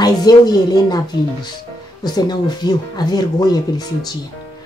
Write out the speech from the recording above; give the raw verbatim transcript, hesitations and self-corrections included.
Mas eu e Helena vimos. Você não viu a vergonha que ele sentia.